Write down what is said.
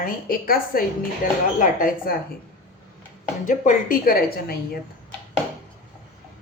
आणि एकाच साईडनी त्याला लाटायचं आहे, म्हणजे पलटी करायच्या नाही आहेत.